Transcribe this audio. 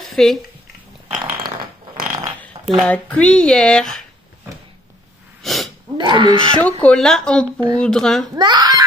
Café. La cuillère. Le chocolat en poudre.